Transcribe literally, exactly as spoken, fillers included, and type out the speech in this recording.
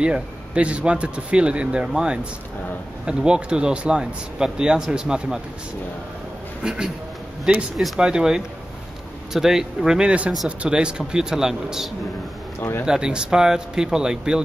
Idea. They just wanted to feel it in their minds Uh, and walk through those lines. But the answer is mathematics. Yeah. This is, by the way, today reminiscence of today's computer language Oh yeah. that inspired people like Bill.